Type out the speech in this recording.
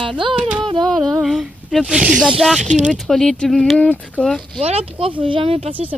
Le petit bâtard qui veut troller tout le monde, quoi. Voilà pourquoi faut jamais passer sa